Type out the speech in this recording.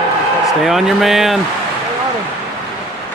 Stay on your man.